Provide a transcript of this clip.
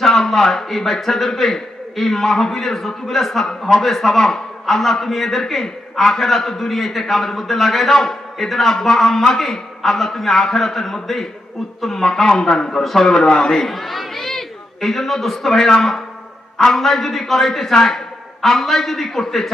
আল্লাহ এই বাচ্চাদেরকে এই মাহফিলের যতগুলো হবে সওয়াব আল্লাহ তুমি এদেরকে আখিরাত দুনিয়াতে কামের মধ্যে লাগাই দাও। এদের আব্বা আম্মাকে আল্লাহ তুমি আখিরাতের মধ্যেই উত্তম মাকাম দান করো। সবাই বলে আমিন। এই জন্য দোস্ত ভাইরা আমার, আল্লাহ যদি করাইতে চায়, আল্লাহ যদি করতে চায়।